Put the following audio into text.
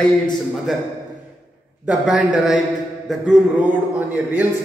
Bride's mother. The band arrived. The groom rode on a real.